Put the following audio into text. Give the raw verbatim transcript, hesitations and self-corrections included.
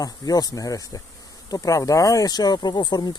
Wiosnę resztę. To prawda, jeszcze a propos formy.